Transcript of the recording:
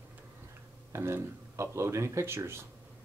And then upload any pictures.